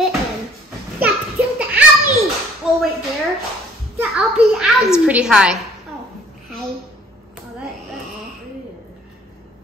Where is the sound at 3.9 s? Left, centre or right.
Centre.